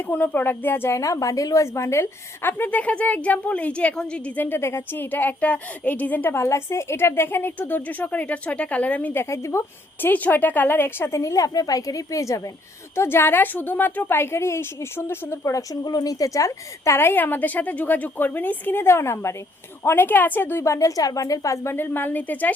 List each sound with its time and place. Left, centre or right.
0.0 s a woman's voice: left
1.0 s a woman's voice: left; by 4.4 s centre
4.4 s a woman's voice: left
9.3 s speech: left
10.0 s a woman's voice: left
11.2 s a woman's voice: left
13.0 s a woman's voice: left
15.7 s a woman's voice: left